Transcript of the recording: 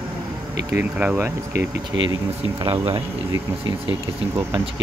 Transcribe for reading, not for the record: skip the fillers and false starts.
एक क्रेन खड़ा हुआ है, इसके पीछे रिग मशीन खड़ा हुआ है। रिग मशीन से केसिंग को पंच किया।